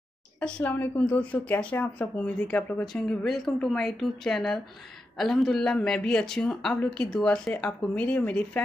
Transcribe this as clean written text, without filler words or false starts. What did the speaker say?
अस्सलाम वालेकुम दोस्तों, कैसे हैं आप सब? उम्मीद है कि आप लोग अच्छे होंगे। Welcome to my YouTube channel. अल्हम्दुलिल्लाह मैं भी अच्छी हूँ। आप लोग की दुआ से आपको मेरी और मेरी।